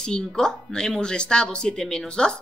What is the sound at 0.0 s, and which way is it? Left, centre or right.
A woman's voice, centre.